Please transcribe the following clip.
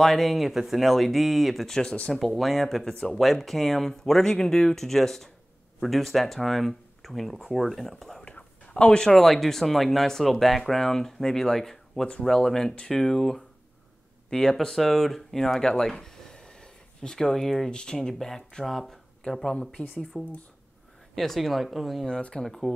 Lighting, if it's an LED, if it's just a simple lamp, if it's a webcam, whatever you can do to just reduce that time between record and upload. I always try to like do some like nice little background, maybe like what's relevant to the episode. You know, I got like, just go here, you just change your backdrop. Got a problem with PC fools? Yeah, so you can like, oh, you know, that's kind of cool.